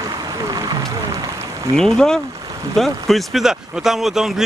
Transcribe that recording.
Ну да, в принципе, да. Но там вот он.